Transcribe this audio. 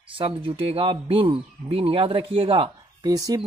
शब्द जुटेगा been. Been याद रखिएगा, पैसिव।